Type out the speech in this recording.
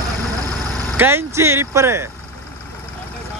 कैंची रिपर।